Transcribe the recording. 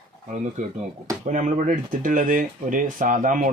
നിങ്ങളൊന്ന് കേട്ട് നോക്കൂ. അപ്പോൾ നമ്മളിവിടെ എടുത്തിട്ടുള്ളത് ഒരു സാധാ മോഡൽ.